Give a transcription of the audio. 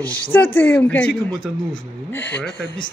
Что ты им как бы? Найти кому это нужно, ему про это объяснить.